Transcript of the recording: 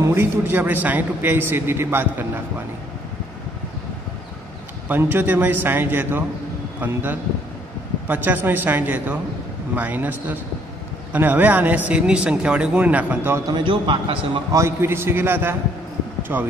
મૂડી તૂટ જે આપણે 60 રૂપિયા એ શેર દીઠ બાદ કરી નાખવાની. 75માં 60 જાય તો 15, 50માં 60 જાય તો -10. અને હવે આને શેરની સંખ્યા વડે ગુણી નાખવાની. તો તમે જો, પાકા શેરમાં ઇક્વિટી શેર કેટલા હતા? 24.